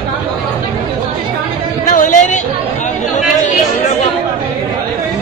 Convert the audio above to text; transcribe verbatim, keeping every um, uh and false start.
Congratulations to.